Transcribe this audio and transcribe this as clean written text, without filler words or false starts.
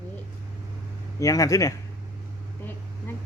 อิหยังหันที่เนี่ย เป๊กนั่น